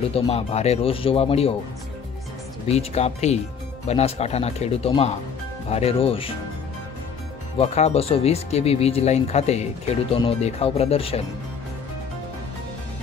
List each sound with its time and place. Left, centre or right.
0.1 s speech: centre
2.7 s speech: centre
7.5 s speech: centre